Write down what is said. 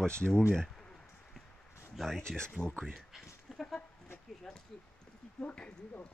Nie umie. Dajcie spokój. Taki rzadki widok.